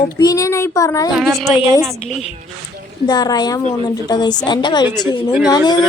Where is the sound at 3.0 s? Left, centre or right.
Centre.